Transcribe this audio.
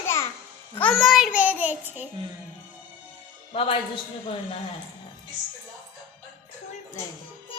কমর বেড়েছে। বাবা, এই দুষ্টুমি করেন না। হ্যাঁ।